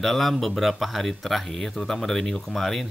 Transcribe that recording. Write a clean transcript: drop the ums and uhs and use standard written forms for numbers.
Dalam beberapa hari terakhir, terutama dari minggu kemarin.